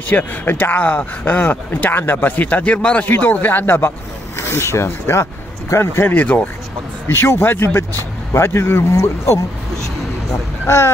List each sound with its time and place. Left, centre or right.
0.1 s speech: left
3.1 s speech: left
7.1 s speech: left